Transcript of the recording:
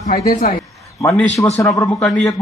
फायद्याचं आहे. माननीय शिवसेना प्रमुखांनी एक.